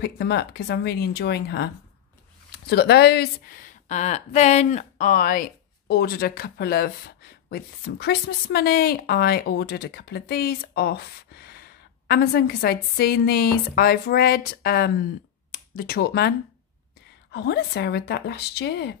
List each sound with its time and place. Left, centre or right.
0.0 s speech: left